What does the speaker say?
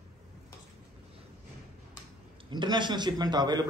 International shipment available.